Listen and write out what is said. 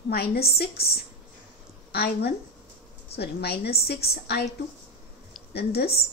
Minus 6 I1, sorry, minus 6 I2, then this.